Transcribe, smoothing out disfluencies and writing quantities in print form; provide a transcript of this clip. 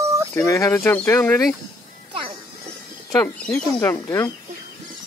Do you know how to jump down? Ready? Jump. Jump. You can jump down.